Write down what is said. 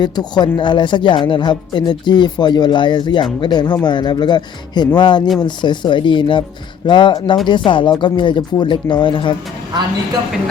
ทุกคนอะไรสักอย่างนะครับ Energy for your life อะไรสักอย่างผมก็เดินเข้ามานะครับ แล้วก็เห็นว่านี่มันสวยๆดีนะครับ แล้วนักวิทยาศาสตร์เราก็มีอะไรจะพูดเล็กน้อยนะครับ อันนี้ก็เป็น